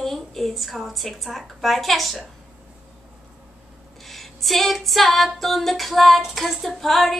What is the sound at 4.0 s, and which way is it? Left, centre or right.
Female singing, centre.